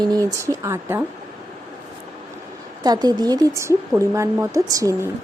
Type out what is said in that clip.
নিয়েছি আটা, তাতে দিয়ে দিচ্ছি পরিমাণ মতো চিনি।